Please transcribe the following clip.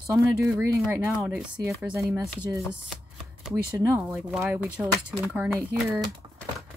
So I'm going to do a reading right now to see if there's any messages we should know, like why we chose to incarnate here.